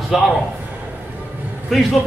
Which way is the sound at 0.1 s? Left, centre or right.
Centre.